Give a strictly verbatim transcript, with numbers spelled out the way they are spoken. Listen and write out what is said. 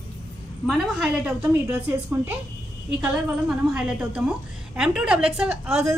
మనం హైలైట్ అవుతాం ఈ డ్రెస్ వేసుకుంటే. ఈ కలర్ వల్ల మనం హైలైట్ అవుతాము. M to double X L.